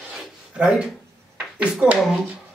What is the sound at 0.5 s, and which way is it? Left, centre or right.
Speech, centre.